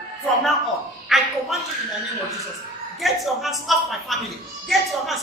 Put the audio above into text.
From now on, I command you in the name of Jesus. Get your hands off my family. Get your hands.